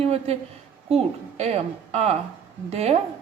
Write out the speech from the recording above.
Кут МАД.